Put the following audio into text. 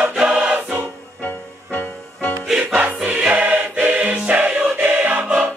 Glorioso e paciente, cheio de amor.